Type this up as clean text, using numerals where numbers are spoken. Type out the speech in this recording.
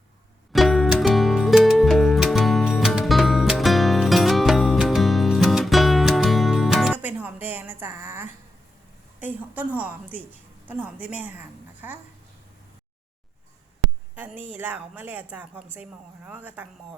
นี่ก็เป็นหอมแดงนะจ๊ะ เอ้ยต้นหอมสิต้นหอมที่แม่หั่นนะคะ อันนี้ล้างออกมาแล้วจ้าพร้อมใส่หม้อเนาะก็ตั้งหม้อ